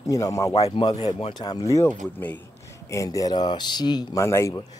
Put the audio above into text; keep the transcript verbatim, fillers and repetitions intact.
You know, my wife's mother had one time lived with me, and that uh, she, my neighbor,